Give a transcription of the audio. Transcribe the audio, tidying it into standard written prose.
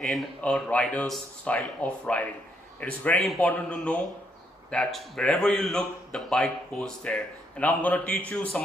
in a rider's style of riding. It is very important to know that wherever you look, the bike goes there. And I'm going to teach you some